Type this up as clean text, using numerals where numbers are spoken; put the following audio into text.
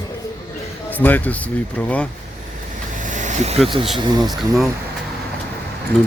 Знайте свої права, підписуйтесь на наш канал. Ми